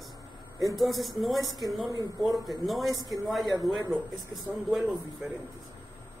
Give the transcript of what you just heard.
Entonces, no es que no le importe, no es que no haya duelo, es que son duelos diferentes.